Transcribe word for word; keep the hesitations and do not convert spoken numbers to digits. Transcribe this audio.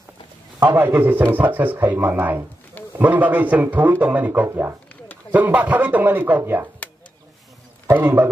Abai ke chwng success khai manai. Boni bagui chwng thui tongnani kok ya. Chwng bathagui tongnani kok ya. Haini bagui.